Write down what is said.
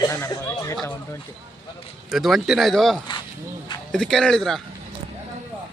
ಇದು ಒಂಟಿನ ಇದು? ಇದಕ್ಕೇನು ಹೇಳಿದ್ರ?